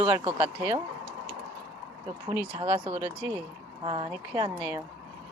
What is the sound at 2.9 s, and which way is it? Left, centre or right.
Speech, centre.